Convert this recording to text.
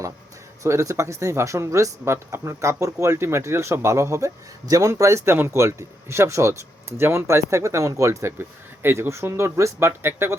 না। সো এটা হচ্ছে পাকিস্তানি ভাষণ ড্রেস, বাট আপনার কাপড় কোয়ালিটি, ম্যাটেরিয়াল সব ভালো হবে। যেমন প্রাইস তেমন কোয়ালিটি, হিসাব সহজ। যেমন প্রাইস থাকবে তেমন কোয়ালিটি থাকবে। এই যে খুব সুন্দর ড্রেস, বাট একটা কথা।